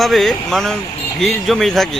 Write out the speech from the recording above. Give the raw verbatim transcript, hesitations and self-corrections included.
ভাবে মানুষ ভিড় জমে থাকে।